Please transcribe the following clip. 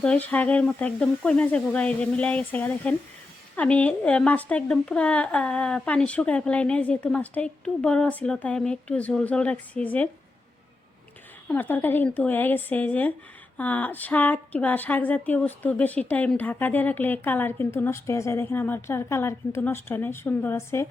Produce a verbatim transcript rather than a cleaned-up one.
শাকের মতো একদম কমে যাবো গা, এই যে মিলাই গেছে গা। দেখেন আমি মাছটা একদম পুরা পানি শুকায় ফেলাই নাই, যেহেতু মাছটা একটু বড় ছিল তাই আমি একটু ঝোল ঝোল রাখছি। যে আমার তরকারি কিন্তু হয়ে গেছে। যে শাক কিংবা শাক জাতীয় বস্তু বেশি টাইম ঢাকা দিয়ে রাখলে কালার কিন্তু নষ্ট হয়ে যায়। দেখেন আমার কালার কিন্তু নষ্ট হয় নাই, সুন্দর আছে।